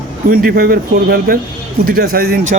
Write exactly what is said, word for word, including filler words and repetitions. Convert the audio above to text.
Twenty ফাইভের four ভ্যালভের প্রতিটা size ইনশাল্লাহ।